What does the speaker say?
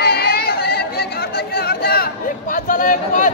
1-5 झाला, 1-5.